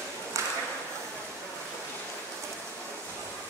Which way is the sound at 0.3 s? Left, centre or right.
Right.